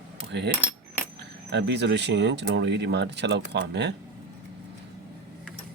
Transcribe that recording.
Okay အဲပြီးဆိုလို့ရှိရင်ကျွန်တော်တို့ဒီမှာတစ်ချက်လောက်ခွာမယ်။